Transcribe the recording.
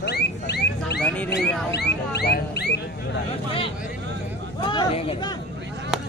घणी रही यार।